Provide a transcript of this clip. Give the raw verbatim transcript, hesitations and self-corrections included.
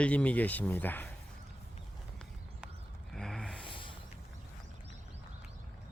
님이 계십니다. 아.